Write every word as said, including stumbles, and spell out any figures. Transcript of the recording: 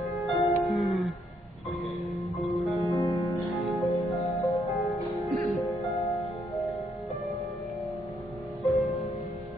Hmm.